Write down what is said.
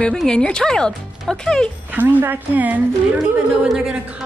Moving in your child. Okay, coming back in. I don't even know when they're gonna call.